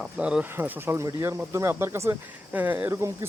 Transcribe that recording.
আপনার সোশ্যাল মিডিয়ার মাধ্যমে আপনার কাছে এরকম কিছু।